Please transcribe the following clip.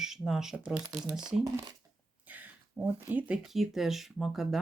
Наша просто з насіння. От, і такі теж макадамії.